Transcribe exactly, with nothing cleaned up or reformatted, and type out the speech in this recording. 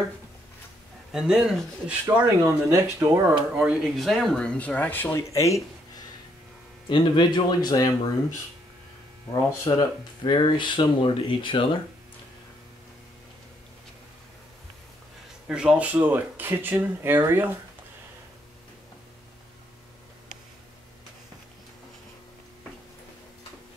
And then starting on the next door are, are exam rooms. There are actually eight individual exam rooms. We're all set up very similar to each other. There's also a kitchen area.